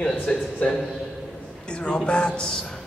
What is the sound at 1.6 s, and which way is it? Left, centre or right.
Speech, left.